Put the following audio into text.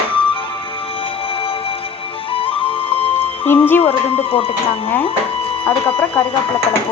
இஞ்சி ஒரு துண்டு போட்டுக்கலாங்க. அதுக்கப்புறம் கருவேப்பிலை தழை.